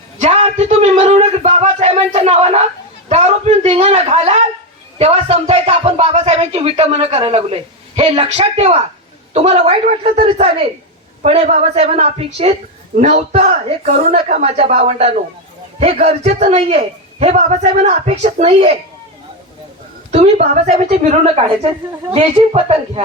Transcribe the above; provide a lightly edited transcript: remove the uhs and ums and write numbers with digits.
ज्या अर्थी तुम्ही मिरवणूक बाबासाहेबांच्या नावानं दारू पिऊन धिंगाणा घालाल, तेव्हा समजायचं आपण बाबासाहेबांची विटंबना करायला लागलोय. हे लक्षात ठेवा. तुम्हाला वाईट वाटलं तरी चालेल, पण हे बाबासाहेबांना अपेक्षित नव्हतं. हे करू नका माझ्या भावंडांनो. हे गरजेचं नाहीये. हे बाबासाहेबांना अपेक्षित नाहीये. तुम्ही बाबासाहेबांची मिरवणूक काढायचे, लेझिम पथक घ्या.